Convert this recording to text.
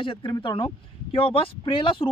शेतकरी मित्रांनो, की बाबा स्प्रेला सुरुवात.